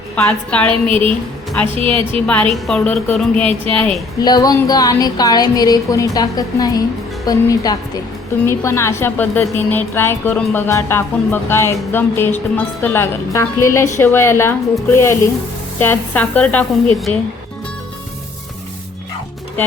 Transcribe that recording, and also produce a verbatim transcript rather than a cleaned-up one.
पाच काळे मिरी अशी याची बारीक पावडर करून घ्यायची आहे. लवंग आणि काळे मिरे कोणी टाकत नाही, पण मी टाकते. तुम्ही पण अशा पद्धतीने ट्राय करून बघा, टाकून बघा, एकदम टेस्ट मस्त लागेल. टाकलेल्या शेवयाला उकळी आली, त्यात साखर टाकून घेते.